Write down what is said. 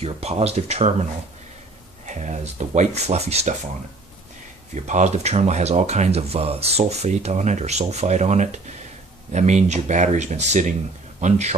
Your positive terminal has the white fluffy stuff on it. If your positive terminal has all kinds of sulfate on it or sulfide on it, that means your battery's been sitting uncharged.